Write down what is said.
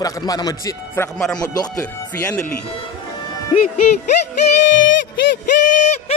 Vraag het maar aan mijn chick, vraag het maar aan mijn dochter, Fienely.